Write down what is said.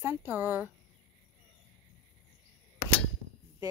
Center.